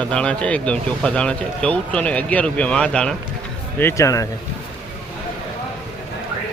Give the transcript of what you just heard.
ધાણા છે, એકદમ ચોખ્ખા ધાણા છે. 1411 રૂપિયામાં આ ધાણા વેચાણા છે.